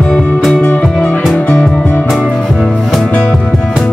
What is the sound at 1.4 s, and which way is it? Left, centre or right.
Music, left.